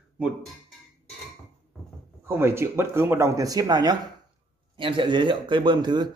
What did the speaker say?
Không phải chịu bất cứ một đồng tiền ship nào nhé. Em sẽ giới thiệu cây bơm thứ.